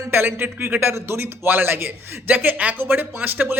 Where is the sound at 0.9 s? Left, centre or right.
Right.